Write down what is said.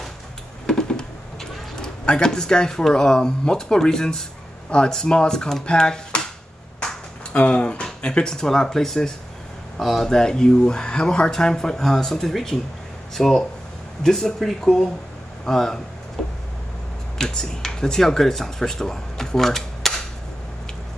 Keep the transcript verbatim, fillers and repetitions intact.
I got this guy for um, multiple reasons. Uh, it's small, it's compact, um, it fits into a lot of places uh, that you have a hard time uh, sometimes reaching. So this is a pretty cool. Uh, let's see. Let's see how good it sounds first of all before.